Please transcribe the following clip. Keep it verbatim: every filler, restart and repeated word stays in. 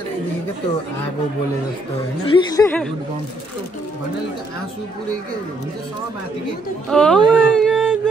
क्या त्यो आगो बोले जस्तो होइन, गुड बम्स जस्तो भन्नाले त्यो आँसु पुरै के हुन्छ सब माथि के। Oh my God.